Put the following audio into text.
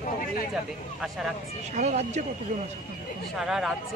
হয়ে যাবে আশা রাখছি। সারা রাজ্যে কতজন আছে? সারা রাজ্যে।